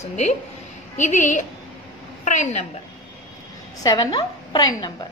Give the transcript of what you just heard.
ఉంది. ఇది prime number, 7 prime number.